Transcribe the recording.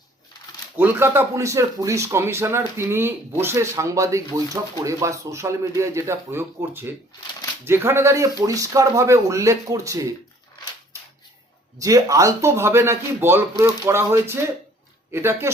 কলকাতা পুলিশের police commissioner তিনি বসে সাংবাদিক বৈঠক করে বা সোশ্যাল মিডিয়ায় যেটা প্রয়োগ করছে, যেখানে দাঁড়িয়ে পরিষ্কারভাবে উল্লেখ করছে যে আলতোভাবে নাকি বল প্রয়োগ করা হয়েছে, এটাকে।